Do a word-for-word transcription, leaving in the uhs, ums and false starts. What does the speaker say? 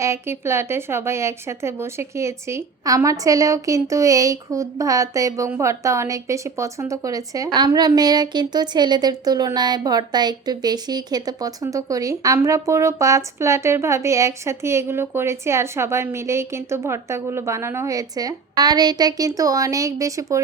একই ফ্ল্যাটে সবাই একসাথে বসে খেয়েছি। আমার ছেলেও কিন্তু এই খুদ ভাত এবং ভর্তা অনেক বেশি পছন্দ করেছে। আমরা মেয়েরা কিন্তু ছেলেদের তুলনায় ভর্তা একটু বেশি খেতে পছন্দ করি। আমরা পুরো পাঁচ ফ্ল্যাটের ভাবে একসাথে এগুলো করেছি আর সবাই মিলেই কিন্তু ভর্তাগুলো বানানো হয়েছে। আর এটা কিন্তু অনেক বেশি।